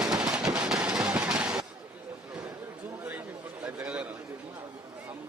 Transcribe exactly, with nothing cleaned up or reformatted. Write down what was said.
দেখা যায় না।